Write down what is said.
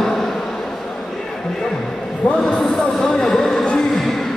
Wanderson Saldanha, Gold Team.